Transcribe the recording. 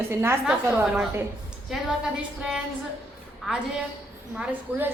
નાસ્તો કરવા માટે. જય દ્વારકાધીશ ફ્રેન્ડ્સ, આજે મારે સ્કૂલે.